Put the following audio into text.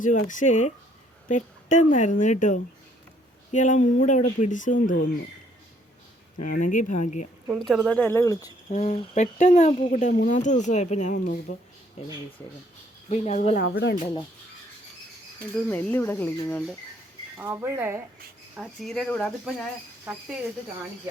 പക്ഷേ പെട്ടെന്നായിരുന്നു കേട്ടോ. ഇയാൾ ആ മൂടവിടെ പിടിച്ചതെന്ന് തോന്നുന്നു. ആണെങ്കിൽ ഭാഗ്യം. കൊണ്ട് ചെറുതായിട്ട് ഇല കിളിച്ചു. പെട്ടെന്ന് ആ പൂക്കട്ടെ. മൂന്നാമത്തെ ദിവസമായപ്പോൾ ഞാൻ വന്ന് നോക്കുമ്പോൾ ഇല കിളിച്ചേക്കാം. പിന്നെ അതുപോലെ അവിടെ ഉണ്ടല്ലോ, എന്തോ നെല്ലിവിടെ കിളിക്കുന്നുണ്ട്. അവിടെ ആ ചീരയുടെ കൂടെ അതിപ്പോൾ ഞാൻ കട്ട് ചെയ്തിട്ട് കാണിക്കാം.